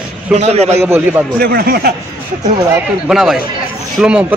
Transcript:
Shoot चल रहा भाई, बोलिए बात बोल। बना भाई स्लो मो।